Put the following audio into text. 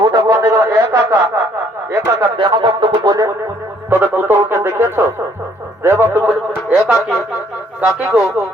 ওটা কোন দিকে? এ কাকা, এ কাকা, দেহ বাপটুকু বলে তোদের পুতলকে দেখেছো? দেহ বাপটুকু বলে, এ কাকি, কাকি গো।